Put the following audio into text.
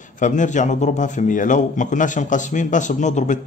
فبنرجع نضربها في 100. لو ما كناش مقسمين بس بنضرب.